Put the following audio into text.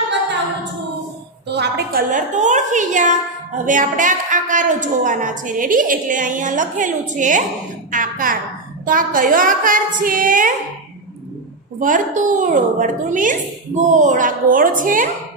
બતાવું છું. તો આપણે કલર તો ઓળખી ગયા, હવે આપણે આ આકારો જોવાના છે. રેડી? એટલે અહીંયા લખેલું છે આકાર. તો આ કયો આકાર છે? વર્તુળ. વર્તુળ મીન્સ ગોળ. આ ગોળ છે.